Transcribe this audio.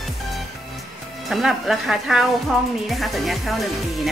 สำหรับราคาเช่าห้องนี้นะคะ สัญญาเช่า 1 ปีนะ